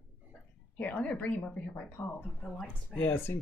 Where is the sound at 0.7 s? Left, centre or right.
Centre.